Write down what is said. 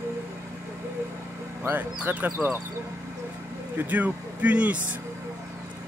Ouais, très très fort. Que Dieu vous punisse.